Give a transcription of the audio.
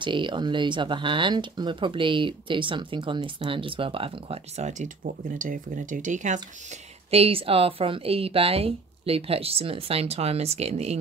On Lou's other hand, and we'll probably do something on this hand as well, but I haven't quite decided what we're going to do, if we're going to do decals. These are from eBay. Lou purchased them at the same time as getting the